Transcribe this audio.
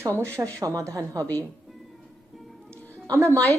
সমস্যার সমাধান হবে। আমরা মায়ের